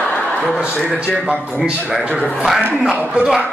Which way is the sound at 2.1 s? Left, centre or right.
Centre.